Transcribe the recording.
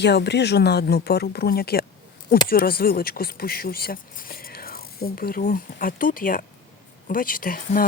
Я обріжу на одну пару бруньок, я у цю розвилочку спущуся, уберу. А тут я, бачите, на